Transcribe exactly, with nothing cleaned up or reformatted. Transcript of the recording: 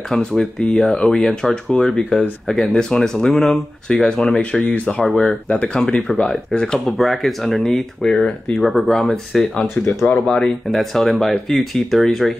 It comes with the uh, O E M charge cooler because, again, this one is aluminum, so you guys wanna make sure you use the hardware that the company provides. There's a couple brackets underneath where the rubber grommets sit onto the throttle body, and that's held in by a few T thirties right